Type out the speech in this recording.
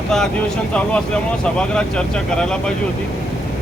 आता अधिवेशन चालू असल्यामुळं सभागृहात चर्चा करायला पाहिजे होती.